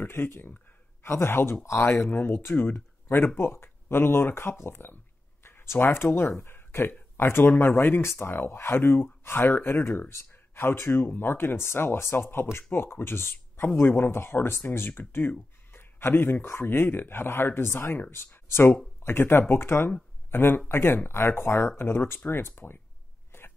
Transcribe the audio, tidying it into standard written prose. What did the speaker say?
Undertaking. How the hell do I, a normal dude, write a book, let alone a couple of them? So I have to learn. Okay, I have to learn my writing style, how to hire editors, how to market and sell a self-published book, which is probably one of the hardest things you could do, how to even create it, how to hire designers. So I get that book done, and then again, I acquire another experience point.